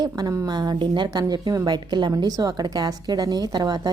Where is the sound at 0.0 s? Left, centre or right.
Right.